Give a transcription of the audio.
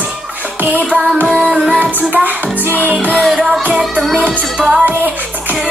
이 밤은 아침까지 그렇게 또 미쳐버리.